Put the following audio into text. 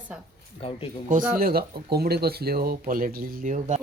आसा. गांवठी कोंबडी. कसल्यो कोंबड्यो कसल्यो, पोलेट्रीतल्यो?